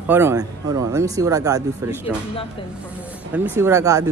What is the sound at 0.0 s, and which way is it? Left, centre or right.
Speech, centre.